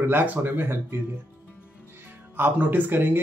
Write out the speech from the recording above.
Relax होने में help कीजिए। आप नोटिस करेंगे।